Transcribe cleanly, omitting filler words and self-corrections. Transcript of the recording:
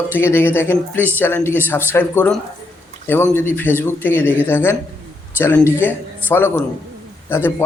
থেকে দেখে থাকেন, প্লিজ চ্যানেলটিকে সাবস্ক্রাইব করুন এবং যদি ফেসবুক থেকে দেখে থাকেন, চ্যানেলটিকে ফলো করুন, যাতে।